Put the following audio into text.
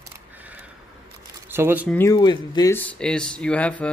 So what's new with this is you have